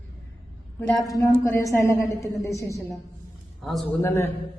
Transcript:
Good afternoon. കുറേ ദിവസമായല്ലോ കണ്ടിട്ട്, വിശേഷമല്ലോ? ആ, സുഖം തന്നെ.